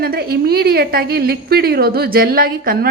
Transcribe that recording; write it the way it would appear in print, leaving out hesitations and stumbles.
ಅಂದರೆ ಇಮಿಡಿಯೇಟ್ ಆಗಿ ಲಿಕ್ವಿಡ್ ಇರೋದು ಜೆಲ್ ಆಗಿ ಕನ್ವರ್ಟ್.